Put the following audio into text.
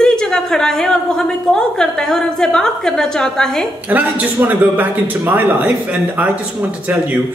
जगह खड़ा है और वो हमें कॉल करता है और हमसे बात करना चाहता है। And I just want to go back into my life and I just want to tell you.